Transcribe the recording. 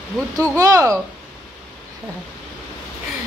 ভুতু গো।